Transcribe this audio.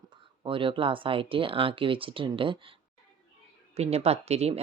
ഓരോ ഗ്ലാസ്സായിട്ട് ആക്കി വെച്ചിട്ടുണ്ട്. പിന്നെ പത്തിരിയും.